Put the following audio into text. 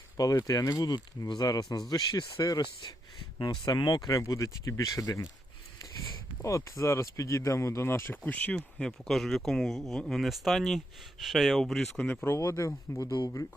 Палити я не буду, бо зараз у нас дощі, сирость, воно все мокре, буде тільки більше диму. От зараз підійдемо до наших кущів, я покажу, в якому вони стані. Ще я обрізку не проводив, буду.